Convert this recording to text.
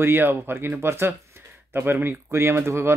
Korea अब फर्किनुपर्छ। तपाईँहरू पनि कोरियामा दुःख गर्नु।